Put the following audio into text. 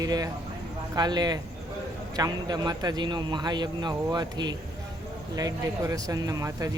કાલે ચામુંડા માતાજીનો મહાયજ્ઞ હોવાથી લાઇટ ડેકોરેશન માતાજી.